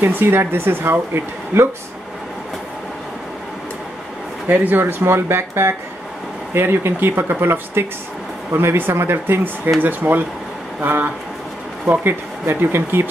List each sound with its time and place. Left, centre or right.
0.0 s speech: right
4.5 s speech: right
12.4 s speech: right